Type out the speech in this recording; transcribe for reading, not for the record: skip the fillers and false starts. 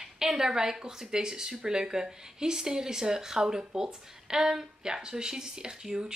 En daarbij kocht ik deze superleuke, hysterische gouden pot. Ja, zoals je ziet is die echt huge.